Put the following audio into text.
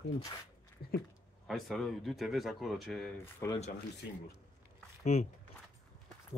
Hai să du-te, vezi acolo ce pălănci am dus singur.